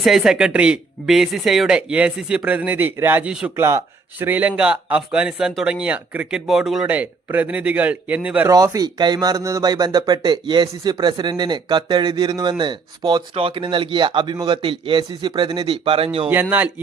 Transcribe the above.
Secretary, BCCIയുടെ ACC പ്രതിനിധി രാജീവ് ശുക്ല, ശ്രീലങ്ക, അഫ്ഗാനിസ്ഥാൻ തുടങ്ങിയ cricket ബോർഡുകളുടെ പ്രതിനിധികൾ എന്നിവർ ട്രോഫി കൈമാറുന്നതുമായി ബന്ധപ്പെട്ട് ACC പ്രസിഡന്റിന് കത്തെഴുതിയിരുന്നുവെന്ന് സ്പോർട്സ് ടോക്കിന് നൽകിയ അഭിമുഖത്തിൽ ACC പ്രതിനിധി പറഞ്ഞു. എന്നാൽ